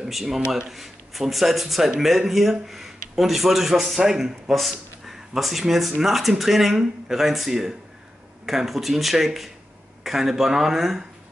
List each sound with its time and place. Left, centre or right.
0.0 s a man's voice: centre